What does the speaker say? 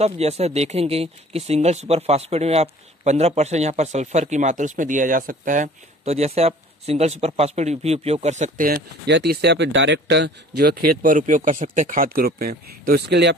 आप जैसे देखेंगे कि single super phosphate में आप 15% यहाँ पर सल्फर की मात्रा उसमें दिया जा सकता है। तो जैसे आप single super phosphate भी उपयोग कर सकते हैं या तो इससे आप डायरेक्ट जो है खेत पर उपयोग कर सकते हैं खाद के रूप में। तो इसके लिए आप